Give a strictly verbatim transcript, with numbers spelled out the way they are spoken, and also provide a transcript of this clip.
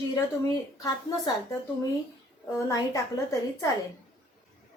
जिरं तुम्ही खात नसाल तर तुम्ही नाही टाकलं तरी चालेल.